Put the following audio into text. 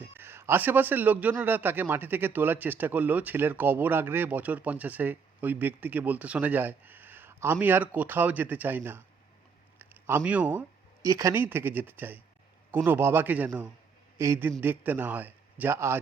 আশেপাশের লোকজনেরা তাকে মাটি থেকে তোলার চেষ্টা করলেও ছেলের কবর আঁকড়ে বছর 50-এ ওই ব্যক্তিকে বলতে শোনা যায়, আমি আর কোথাও যেতে চাই না, আমিও এখানেই থেকে যেতে চাই। কোনো বাবাকে যেন এই দিন দেখতে না হয় যা আজ।